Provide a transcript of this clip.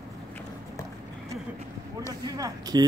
俺が切れない。